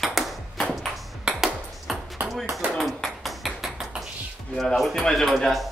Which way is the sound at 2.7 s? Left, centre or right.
Centre.